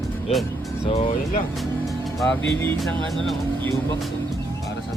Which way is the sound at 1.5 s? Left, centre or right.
Centre.